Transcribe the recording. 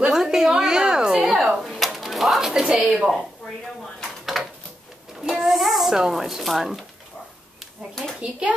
Look at you. Too. Off the table. Go ahead. So much fun. Okay, keep going.